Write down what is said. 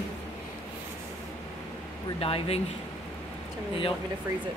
We're diving. Tell me when you want me to freeze it.